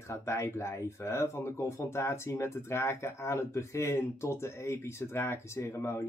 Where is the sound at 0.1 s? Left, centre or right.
Left.